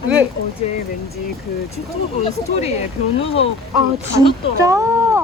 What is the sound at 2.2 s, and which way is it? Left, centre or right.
Speech, left.